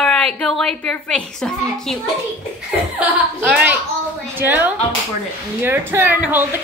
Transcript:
All right, go wipe your face off, you cute. All right, Joe. I'll record it. Your turn. Hold the